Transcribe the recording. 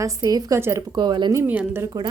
సేఫ్గా జరుపుకోవాలని మీ అందరూ కూడా.